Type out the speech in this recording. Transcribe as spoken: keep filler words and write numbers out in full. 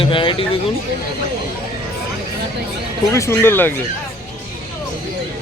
Variety দেখুন, খুবই সুন্দর লাগছে।